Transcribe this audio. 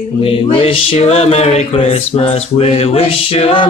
We wish you a Merry Christmas. We wish you a